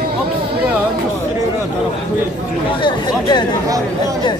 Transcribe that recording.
السرير هذا راه خويا.